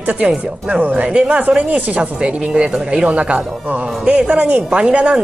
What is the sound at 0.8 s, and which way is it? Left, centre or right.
Speech, right.